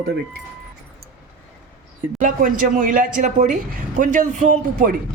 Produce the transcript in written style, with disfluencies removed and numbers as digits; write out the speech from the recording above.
మూత పెట్టి ఇలా కొంచెము ఇలాచీల పొడి, కొంచెం సోంపు పొడి.